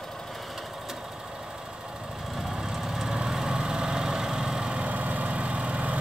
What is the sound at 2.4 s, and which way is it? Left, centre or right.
Lawn mower, centre.